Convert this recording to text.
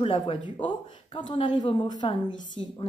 La voix du haut. Quand on arrive au mot fin, nous ici, on